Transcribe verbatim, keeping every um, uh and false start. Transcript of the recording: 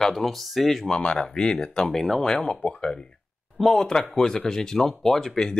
Não seja uma maravilha, também não é uma porcaria. Uma outra coisa que a gente não pode perder